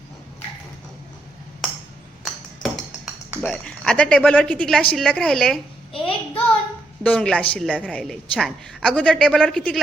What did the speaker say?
बर, आता टेबलवर किती ग्लास शिल्लक राहिले? एक, दोन. दोन ग्लास शिल्लक राहिले. छान. अगोदर टेबलवर किती ग्लास?